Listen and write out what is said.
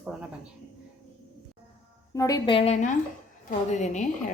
ಕೊಡೋಣ ಬನ್ನಿ. ನೋಡಿ, ಬೇಳೆನ ತೊಳೆದಿದ್ದೀನಿ.